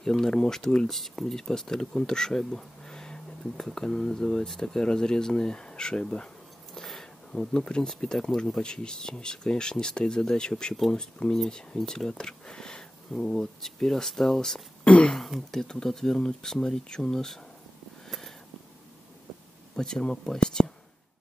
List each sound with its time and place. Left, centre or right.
0.0 s speech: centre
6.7 s a sound: centre
7.3 s speech: centre
19.7 s speech: centre